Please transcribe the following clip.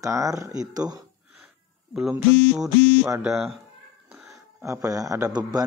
Gitar itu belum tentu di situ ada apa ya, ada beban.